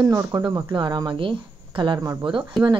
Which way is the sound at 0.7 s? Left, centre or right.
Right.